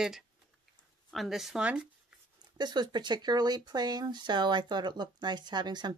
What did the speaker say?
On this one. This was particularly plain, so I thought it looked nice having something.